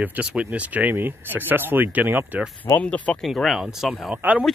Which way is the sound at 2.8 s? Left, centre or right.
Centre.